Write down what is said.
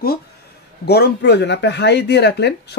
গরম প্রয়োজন আপনি হাই দিয়ে রাখলেন।